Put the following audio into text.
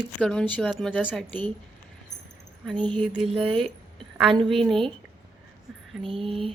कडून शिवात्मजासाठी आणि हे दिलंय अन्वीने आणि.